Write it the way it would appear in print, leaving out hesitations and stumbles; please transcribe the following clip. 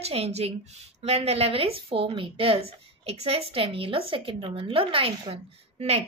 Changing when the level is 4 meters. Exercise 10Aలో second రోమన్లో ninth one. Next.